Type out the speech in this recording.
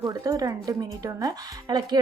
കൊടുത്ത് ഒരു 2 മിനിറ്റ് ഒന്ന് ഇളക്കി.